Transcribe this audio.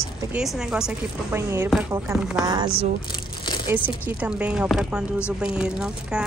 Peguei esse negócio aqui pro banheiro pra colocar no vaso. Esse aqui também, ó, pra quando usa o banheiro não ficar